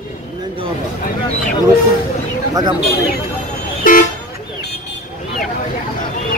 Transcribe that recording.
Nai Debbarma.